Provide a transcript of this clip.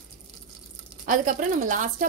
அதுக்கப்புறம் நம்ம லாஸ்ட்டாக